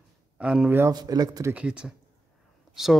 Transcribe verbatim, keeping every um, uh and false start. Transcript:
and we have electric heater. So.